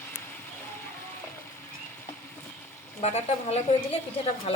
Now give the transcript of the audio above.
বাটারটা ভালো করে দিলে পিঠাটা ভালো।